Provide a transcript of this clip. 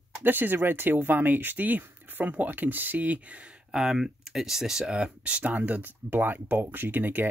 This is a Redtail VAMHD. From what I can see, it's this standard black box you're going to get.